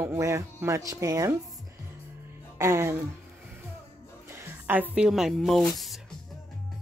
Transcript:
Wear much pants, and I feel my most.